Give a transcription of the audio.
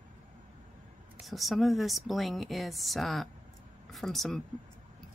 So some of this bling is from some